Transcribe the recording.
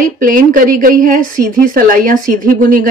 Plane करी गई है, सीधी सलाइयां सीधी बुनी गई।